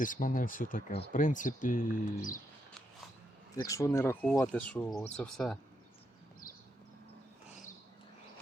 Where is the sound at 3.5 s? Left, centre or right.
Centre.